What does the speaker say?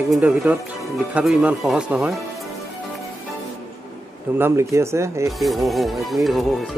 এক মিনিটৰ ভিতৰত লিখাটো ইমান সহজ নহয়। ধুমধাম লিখি আছে। এই সেই হো হো, 1 মিনিট হো হো হৈছে।